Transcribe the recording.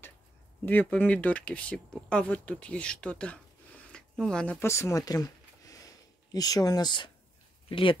Две помидорки всего. А вот тут есть что-то. Ну ладно, посмотрим. Еще у нас лето.